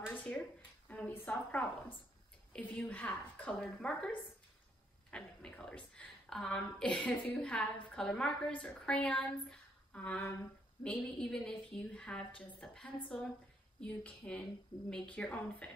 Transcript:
Here, and we solve problems. If you have colored markers, I like my colors. If you have colored markers or crayons, maybe even if you have just a pencil, you can make your own fish.